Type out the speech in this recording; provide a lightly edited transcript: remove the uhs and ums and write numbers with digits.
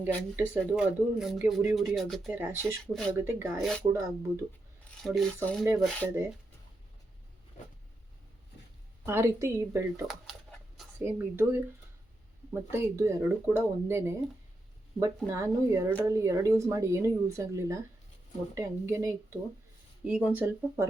ಅಂಟಿಸೋದು, ಅದು ನಮಗೆ ಉರಿ ಉರಿ ಆಗುತ್ತೆ, ರ್ಯಾಷಸ್ ಕೂಡ ಆಗುತ್ತೆ, ಗಾಯ ಕೂಡ ಆಗ್ಬೋದು. ನೋಡಿ, ಇಲ್ಲಿ ಸೌಂಡೇ ಬರ್ತದೆ. ಆ ರೀತಿ ಈ ಬೆಲ್ಟು ಸೇಮ್ ಇದು ಮತ್ತು ಇದು ಎರಡು ಕೂಡ ಒಂದೇ. ಬಟ್ ನಾನು ಎರಡರಲ್ಲಿ ಎರಡು ಯೂಸ್ ಮಾಡಿ ಏನೂ ಯೂಸ್ ಆಗಲಿಲ್ಲ, ಹೊಟ್ಟೆ ಹಂಗೇ ಇತ್ತು. ಈಗ ಒಂದು ಸ್ವಲ್ಪ.